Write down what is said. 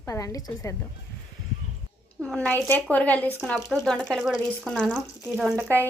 పదండి చూసేద్దాం. మొన్న అయితే కూరగాయలు తీసుకున్నప్పుడు దొండకాయలు కూడా తీసుకున్నాను. ఈ దొండకాయ.